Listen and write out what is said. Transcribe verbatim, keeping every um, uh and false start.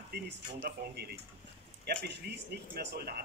Martin ist von davon geritten. Er beschließt, nicht mehr Soldat.